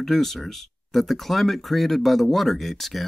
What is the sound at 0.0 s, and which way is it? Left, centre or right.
Speech, centre.